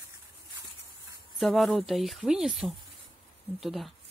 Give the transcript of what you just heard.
За ворота их вынесу. Вон туда.